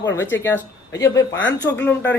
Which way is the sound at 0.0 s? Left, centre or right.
Centre.